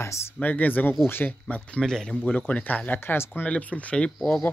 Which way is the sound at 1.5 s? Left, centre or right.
Left.